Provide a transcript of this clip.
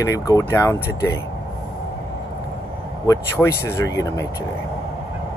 Going to go down today? What choices are you going to make today?